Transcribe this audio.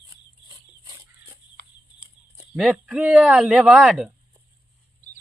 મેં કે લે વાડ.